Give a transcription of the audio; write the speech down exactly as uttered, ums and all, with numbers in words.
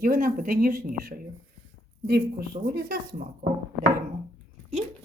І вона буде ніжнішою. Дрібку солі за смаком даємо. І